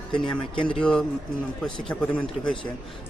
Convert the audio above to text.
তিনি আমার কেন্দ্রীয় শিক্ষা প্রতিমন্ত্রী হয়েছেন।